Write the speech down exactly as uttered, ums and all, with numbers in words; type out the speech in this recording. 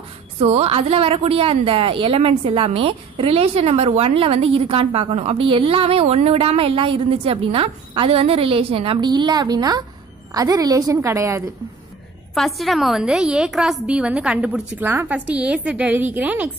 So அதில் வரக்கூடிய அந்த எலமெண்ட்ஸ் எல்லாமே ரிலேஷன் நம்பர் ஒன்ல வந்து இருக்கான்னு பார்க்கணும். அப்படி எல்லாமே ஒன்று விடாமல் எல்லாம் இருந்துச்சு அப்படின்னா அது வந்து ரிலேஷன். அப்படி இல்லை அப்படின்னா அது ரிலேஷன் கிடையாது. ஃபர்ஸ்ட் நம்ம வந்து A cross B வந்து கண்டுபிடிச்சிக்கலாம். ஃபர்ஸ்ட் ஏ செட் எழுதிக்கிறேன். நெக்ஸ்ட்.